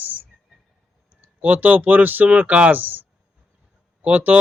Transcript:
কত পরিশ্রমের কাজ, কত।